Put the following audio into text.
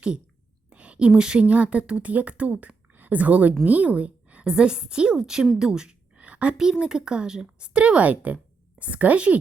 І мишенята тут як тут, зголодніли, за стіл чимдуж. А півник і каже: "Стривайте, скажіть.